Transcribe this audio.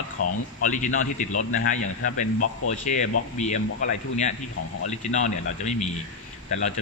ของ original ที่ติดรถนะฮะ อย่างถ้าเป็นบล็อกโปเช่บล็อก BM บล็อกอะไรที่พวกเนี้ยที่ของ original เนี่ยเราจะไม่มี แต่เราจะ